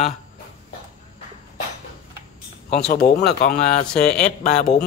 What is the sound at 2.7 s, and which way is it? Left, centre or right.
Speech, left.